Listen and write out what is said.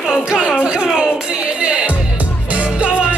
On, come on, come on. Давай.